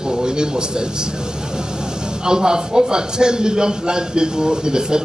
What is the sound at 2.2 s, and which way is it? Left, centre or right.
A man's voice, right.